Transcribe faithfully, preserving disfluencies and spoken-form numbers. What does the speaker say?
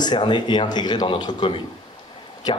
Cernés et intégrés dans notre commune. Car